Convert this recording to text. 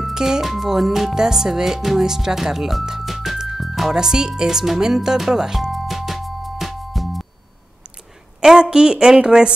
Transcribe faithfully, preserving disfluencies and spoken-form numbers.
Qué bonita se ve nuestra Carlota. Ahora sí, es momento de probar. He aquí el resultado.